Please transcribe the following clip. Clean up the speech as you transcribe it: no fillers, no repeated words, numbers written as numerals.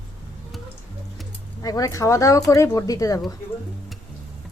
একবারে খাওয়া দাওয়া করে ভোট দিতে যাব।